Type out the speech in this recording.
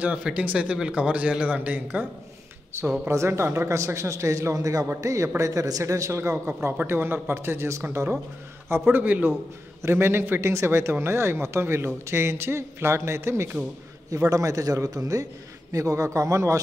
Fittings అయితే వీళ్ళు cover చేయలేదండి ఇంకా. So present under construction స్టేజ్లో ఉంది కాబట్టి ఎప్పుడైతే రెసిడెన్షియల్గా ఒక property owner purchase చేసుకుంటారో అప్పుడు వీళ్ళు రిమైనింగ్ ఫిట్టింగ్స్ ఏవైతే ఉన్నాయో అవి మొత్తం వీళ్ళు చేయించి ఫ్లాట్ని అయితే మీకు ఇవ్వడం అయితే జరుగుతుంది. మీకు ఒక కామన్ వాష్.